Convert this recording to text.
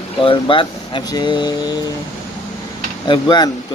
Coil 4 FC F1.